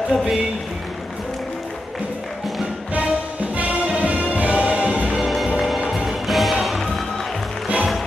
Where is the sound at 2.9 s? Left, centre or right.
Right.